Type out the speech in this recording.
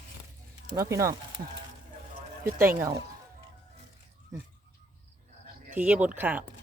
เนาะพี่น้อง อยู่ใต้เงา ที่ยายบดขา